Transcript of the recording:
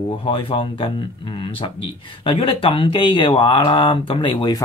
負開方根52。嗱，如果你撳機嘅話啦，咁你會發